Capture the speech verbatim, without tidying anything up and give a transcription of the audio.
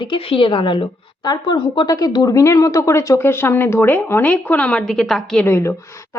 দিকে ফিরে দাঁড়ালো। তারপর হুঁকোটাকে দূরবীনের মতো করে চোখের সামনে ধরে অনেকক্ষণ আমার দিকে তাকিয়ে রইল।